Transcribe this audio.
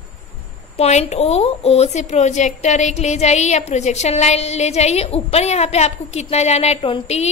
Point ओ, ओ से projector एक ले जाइए या प्रोजेक्शन लाइन ले जाइए। ऊपर यहाँ पे आपको कितना जाना है, 20।